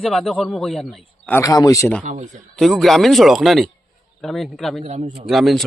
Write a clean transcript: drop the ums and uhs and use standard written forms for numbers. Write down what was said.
বাদে কর্ম কই আর নাই। আর কাম হইছে না। কাম হইছে না। তো এগু গ্রামীণ সড়ক না নি? গ্রামীণ, গ্রামীণ। গ্রামীণ সড়ক। গ্রামীণ।